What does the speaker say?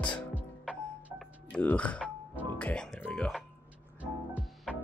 Ugh. Okay, there we go.